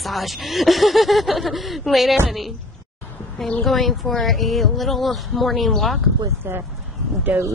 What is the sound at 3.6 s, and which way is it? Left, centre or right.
Speech, centre.